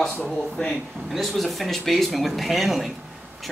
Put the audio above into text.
The whole thing. And this was a finished basement with paneling.